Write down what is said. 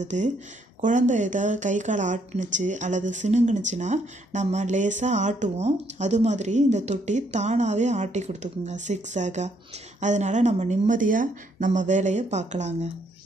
குழந்தை ஏதாவது கை கால் ஆட்டுனுச்சு அல்லது சினுங்குனுச்சுன்னா நம்ம லேசாக ஆட்டுவோம். அது மாதிரி இந்த தொட்டி தானாகவே ஆட்டி கொடுத்துக்குங்க சிக்ஸாக. அதனால் நம்ம நிம்மதியாக நம்ம வேலையை பார்க்கலாங்க.